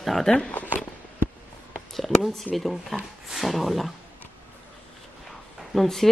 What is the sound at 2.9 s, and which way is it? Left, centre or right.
Speech, centre.